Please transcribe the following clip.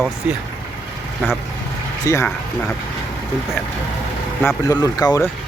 เสีย นะครับ45นะครับ08นะเป็นรถรุ่นเก่าเด้อ